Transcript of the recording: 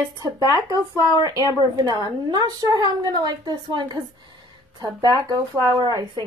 It's Tobacco Flower Amber Vanilla. I'm not sure how I'm going to like this one because Tobacco Flower, I think.